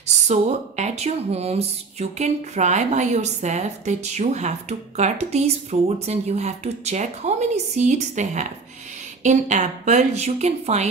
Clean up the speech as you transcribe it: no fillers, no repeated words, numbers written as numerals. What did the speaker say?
So at your homes, you can try by yourself that you have to cut these fruits and you have to check how many seeds they have. In apple, you can find